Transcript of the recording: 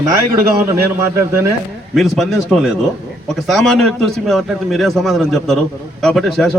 నాయకుడిగా ఉన్న నేను మాట్లాడితేనే మీరు స్పందించడం లేదు. ఒక సామాన్య వ్యక్తి వచ్చి మీరు మాట్లాడితే మీరేం సమాధానం చెప్తారు? కాబట్టి శేష.